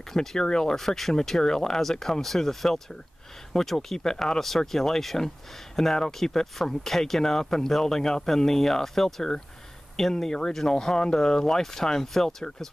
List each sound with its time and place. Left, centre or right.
0.1 s speech: centre